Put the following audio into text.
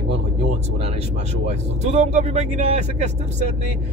Van, hogy 8 óránál is már sóhajtozok. Tudom, Gabi, megint elkezdtem szedni.